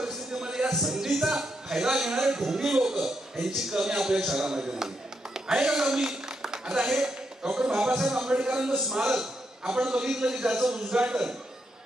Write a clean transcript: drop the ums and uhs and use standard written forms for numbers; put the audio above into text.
परिस्थितीमध्ये या संधीचा फायदा घेणारे ढोंगी लोक यांची कमी आपल्या शहरामध्ये नाही आहे का कमी? आता हे डॉक्टर बाबासाहेब आंबेडकरांचं स्मारक आपण बघितलं की ज्याचं उद्घाटन.